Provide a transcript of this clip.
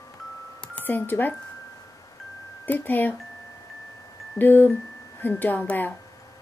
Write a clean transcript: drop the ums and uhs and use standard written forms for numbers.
Send to back. Tiếp theo, đưa hình tròn vào.